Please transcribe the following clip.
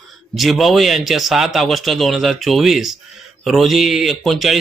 जिभाऊ यांचे 7 ऑगस्ट 2024 रोजी 39.